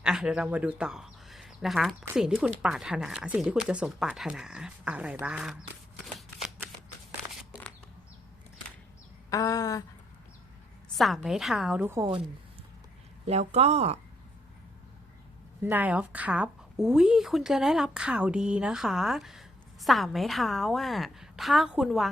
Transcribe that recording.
อ่ะเดี๋ยวเรามาดูต่อนะคะ สิ่งที่คุณปรารถนา สิ่งที่คุณจะสมปรารถนาอะไรบ้าง สามไม้เท้าทุกคน แล้วก็ Nine of Cup อุ้ยคุณจะได้รับข่าวดีนะคะ สามไม้เท้าอ่ะ ถ้าคุณวาง